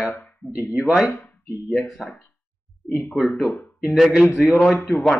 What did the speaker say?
Dy dx ആക്കി. Equal to integral 0 to 1.